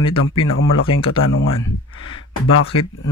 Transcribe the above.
Ngunit ang pinakamalaking katanungan, bakit